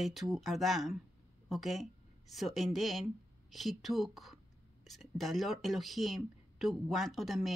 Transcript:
To Adam, okay? So, and then he took, the Lord Elohim took one of the men.